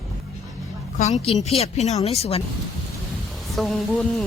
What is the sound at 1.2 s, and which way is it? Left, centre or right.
Speech, left.